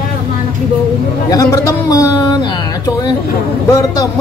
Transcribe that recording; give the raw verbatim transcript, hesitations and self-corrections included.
Sama anak di bawah umur kan. Ya kan berteman, ngaco ya. Berteman.